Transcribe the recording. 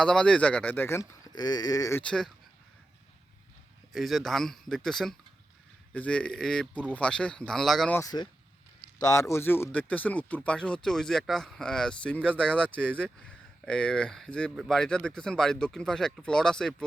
মাঝামাঝি এই জায়গাটায় দেখেন হচ্ছে এই যে ধান দেখতেছেন, এই যে এই পূর্ব পাশে ধান লাগানো আছে। তার ওই যে দেখতেছেন উত্তর পাশে হচ্ছে ওই যে একটা সিম গাছ দেখা যাচ্ছে। এই যে বাড়িটা দেখতেছেন, বাড়ির দক্ষিণ পাশে একটা প্লট আছে। এই।